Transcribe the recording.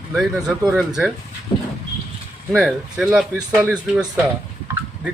લઈને જતો રહેલ છે ને છેલ્લા 45 દિવસથી.